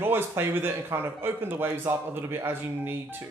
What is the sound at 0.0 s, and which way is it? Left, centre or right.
Speech, right.